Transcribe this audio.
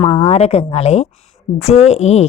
സ്മാരകങ്ങളെ ജെ.ഇ.